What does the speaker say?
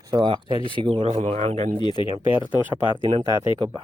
So actually siguro mga hanggang dito yan. Pero itong sa parte ng tatay ko ba,